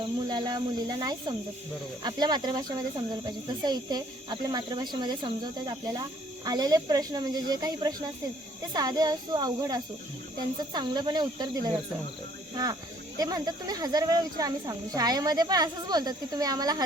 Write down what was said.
मुलाला मुलीला नाही समजत. आपल्या मातृभाषेमध्ये समजायला पाहिजे. तसं इथे आपल्या मातृभाषेमध्ये समजवतात आपल्याला. आलेले प्रश्न, म्हणजे जे काही प्रश्न असतील ते साधे असो, अवघड असो, त्यांचं चांगलंपणे उत्तर दिलं जातं. हां, ते म्हणतात तुम्ही हजार वेळा विचारा, आम्ही सांगू. शाळेमध्ये पण असंच बोलतात की तुम्ही आम्हाला.